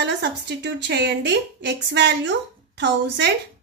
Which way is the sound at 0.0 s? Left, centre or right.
Right.